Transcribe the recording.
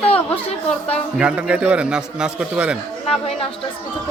তো অবশ্যই করতাম। গান টান গাইতে পারেন? নাচ নাচ করতে পারেন? না ভাই, নাচ টাচ কিছু।